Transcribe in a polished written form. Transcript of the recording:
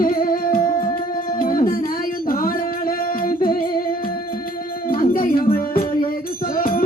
மன்னனாயும் தாழ மங்கை அவள் ஏது சொல்.